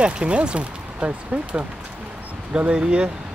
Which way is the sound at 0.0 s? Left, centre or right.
Right.